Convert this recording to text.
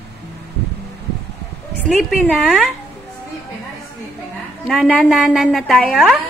Sleepy na? Sleepy na, sleepy na. Nana-nana na tayo?